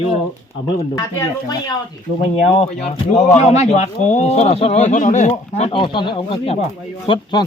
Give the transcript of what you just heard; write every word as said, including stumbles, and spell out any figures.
อยู่อำเภอบันดุง ลูกไม่เหี่ยว ลูกเที่ยวมาหยอดโค สดเอาสดเอาสดเอาเลยสดเอาสดเอาก็แซ่บสดสด.